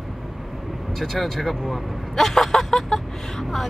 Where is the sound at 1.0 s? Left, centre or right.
Centre.